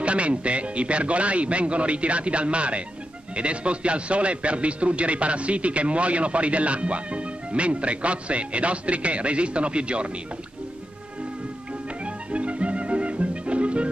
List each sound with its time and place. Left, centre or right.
0.0 s a man's voice: right
12.0 s music: right